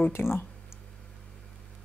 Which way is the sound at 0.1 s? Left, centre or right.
Left.